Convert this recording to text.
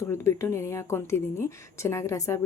ತೊಳೆದ್ಬಿಟ್ಟು ನೆನೆ ಹಾಕ್ಕೊತಿದ್ದೀನಿ. ಚೆನ್ನಾಗಿ ರಸ.